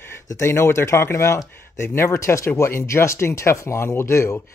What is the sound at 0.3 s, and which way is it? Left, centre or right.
Speech, left.